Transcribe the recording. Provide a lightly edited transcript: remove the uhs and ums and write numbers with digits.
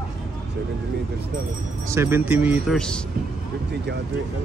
70 meters na, no? 70 meters. 50 tsaka 20.